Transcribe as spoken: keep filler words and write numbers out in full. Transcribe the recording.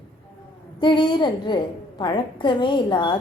திடீரென்று பழக்கமே இல்லாத.